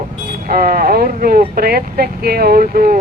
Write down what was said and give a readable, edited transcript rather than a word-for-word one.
ಅವ್ರ ಪ್ರಯತ್ನಕ್ಕೆ ಅವ್ರದ್ದು.